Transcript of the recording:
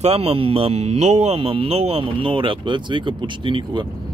Това ама много, ама много, ама много рядко. Дето се вика почти никога.